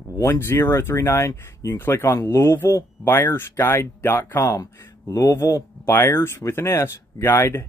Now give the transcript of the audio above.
1039. You can click on LouisvilleBuyersGuide.com. Louisville Buyers with an S, guide.